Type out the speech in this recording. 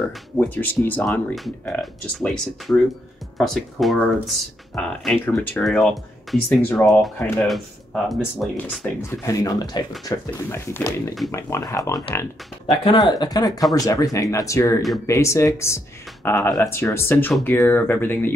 With your skis on, where you can just lace it through. Prusik cords, anchor material. These things are all kind of miscellaneous things depending on the type of trip that you might be doing that you might want to have on hand. That kind of covers everything. That's your basics. That's your essential gear of everything that you